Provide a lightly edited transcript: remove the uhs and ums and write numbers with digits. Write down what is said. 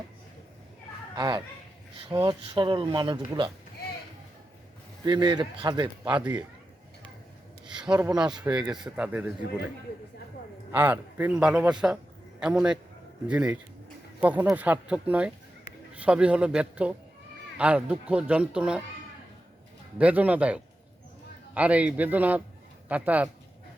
আর সহজ সরল মানুষগুলা প্রেমের ফাঁদে পা দিয়ে সর্বনাশ হয়ে গেছে তাদের জীবনে। আর প্রেম ভালোবাসা এমন এক জিনিস কখনো সার্থক নয়, সবই হলো ব্যর্থ আর দুঃখ যন্ত্রণা বেদনাদায়ক। আর এই বেদনার কাতার।